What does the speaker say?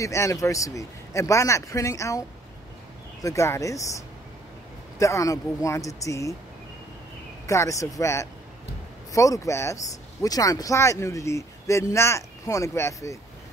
Anniversary. And by not printing out the goddess, the Honorable Wanda D, goddess of rap, photographs, which are implied nudity, they're not pornographic.